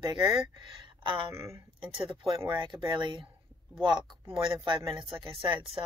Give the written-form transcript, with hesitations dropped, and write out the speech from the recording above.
Bigger, and to the point where I could barely walk more than 5 minutes, like I said. So.